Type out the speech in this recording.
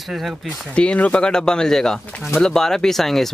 पैसे का पीस है। 3 रुपए का डब्बा मिल जाएगा, मतलब 12 पीस आएंगे इसमें।